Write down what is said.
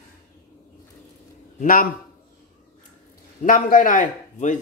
5 cây này với.